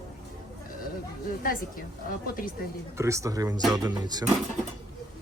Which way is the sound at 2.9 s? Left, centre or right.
Centre.